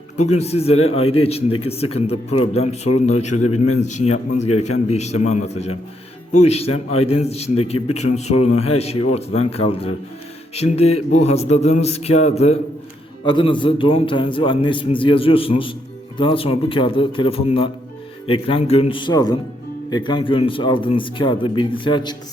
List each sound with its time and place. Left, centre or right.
0.3 s a man's voice: left
3.4 s a man's voice: left
3.8 s a man's voice: left